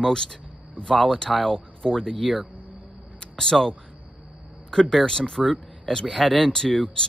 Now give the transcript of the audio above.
Most volatile for the year. So could bear some fruit as we head into